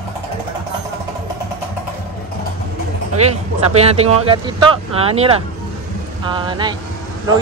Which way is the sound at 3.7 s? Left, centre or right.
Centre.